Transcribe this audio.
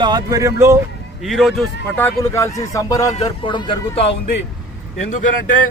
ఆధ్వర్యంలో ఈరోజు పటాకులు కాల్చి సంబరాలు జరుపుకోవడం జరుగుతూ ఉంది. ఎందుకనంటే